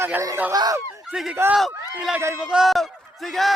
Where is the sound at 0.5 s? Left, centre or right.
Right.